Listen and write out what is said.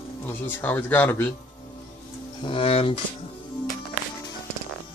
This is how it's gotta be. And